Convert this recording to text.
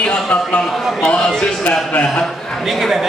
Hihetetlen az üzletbe. Hát.